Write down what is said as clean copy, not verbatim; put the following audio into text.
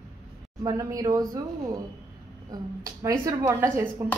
మనం ఈరోజు మైసూర్ బోండా చేసుకుంటున్నాం.